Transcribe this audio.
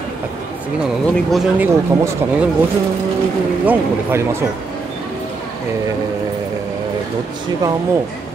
はい、次ののぞみ52号かもしくはのぞみ54号で帰りましょう。どっちがもう。